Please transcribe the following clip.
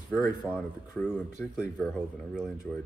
Very fond of the crew, and particularly Verhoeven. I really enjoyed.